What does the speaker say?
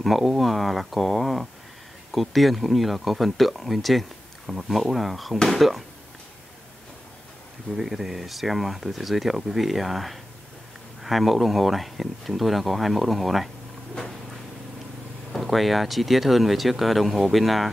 Mẫu là có cô tiên cũng như là có phần tượng bên trên, còn một mẫu là không có tượng. Thì quý vị có thể xem, tôi sẽ giới thiệu quý vị hai mẫu đồng hồ này. Hiện chúng tôi đang có hai mẫu đồng hồ này. Tôi quay chi tiết hơn về chiếc đồng hồ bên.